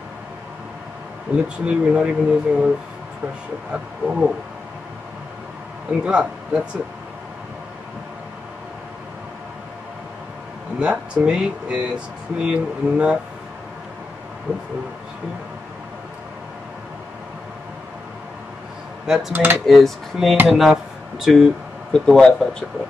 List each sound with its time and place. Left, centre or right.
1.3 s speech: centre
3.7 s speech: centre
6.0 s speech: centre
10.8 s speech: centre
19.0 s speech: centre
19.3 s speech: right
19.6 s speech: centre